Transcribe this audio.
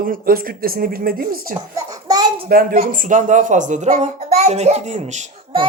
Öz kütlesini bilmediğimiz için ben diyordum sudan daha fazladır ama demek ki değilmiş.